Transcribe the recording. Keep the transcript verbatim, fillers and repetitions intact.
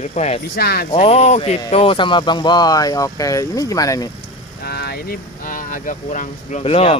Request. Bisa, bisa Oh, gitu sama Bang Boy. Oke, ini gimana nih? Nah, ini uh, agak kurang, belum Belum. Siap.